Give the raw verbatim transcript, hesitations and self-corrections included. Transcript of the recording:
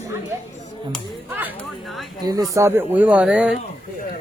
ဒီလေးစားပြဝေးပါတယ်။